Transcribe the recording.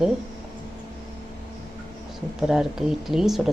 சூப்பராக இருக்குது இட்லி சுட.